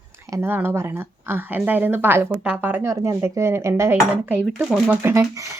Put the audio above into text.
എന്നതാണോ പറയണത്? എന്തായാലും ഇന്ന് പാൽപ്പുട്ടാ. പറഞ്ഞു പറഞ്ഞ് എന്തൊക്കെയോ എന്റെ കയ്യിൽ നിന്ന് കൈവിട്ട് പോകുന്നു മക്കളെ.